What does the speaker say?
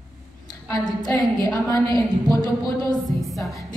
Andicenge amane endipotopotozisa.